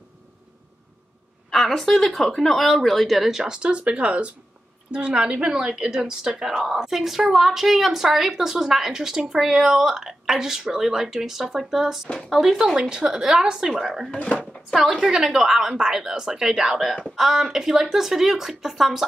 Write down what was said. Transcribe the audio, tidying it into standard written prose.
Honestly, the coconut oil really did it justice because there's not even, like, it didn't stick at all. Thanks for watching. I'm sorry if this was not interesting for you. I just really like doing stuff like this. I'll leave the link to it. Honestly, whatever. It's not like you're gonna go out and buy this. Like, I doubt it. If you like this video, click the thumbs